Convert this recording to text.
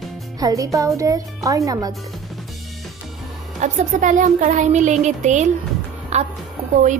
हल्दी पाउडर और नमक। अब सबसे पहले हम कढ़ाई में लेंगे तेल। आप कोई